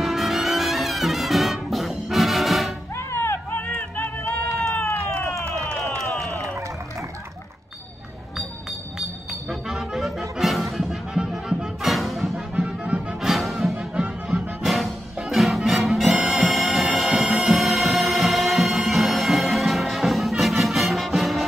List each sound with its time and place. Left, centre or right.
0.0 s music: centre
3.0 s music: left
3.5 s a sound: left
9.3 s music: centre
12.5 s music: right
13.2 s music: centre
14.2 s music: centre
14.6 s music: centre